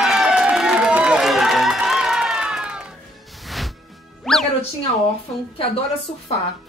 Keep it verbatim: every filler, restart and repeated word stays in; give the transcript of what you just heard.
Uma garotinha órfã que adora surfar.